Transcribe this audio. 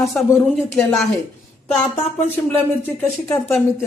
असा भरून घेतलेला आहे. तर आता आपण शिमला मिरची कशी करता मी ते.